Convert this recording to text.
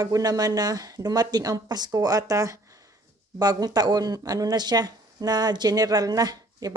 Bago naman na dumating ang Pasko at bagong taon, ano na siya, na general na. Diba?